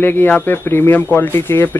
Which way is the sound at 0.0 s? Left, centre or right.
Left.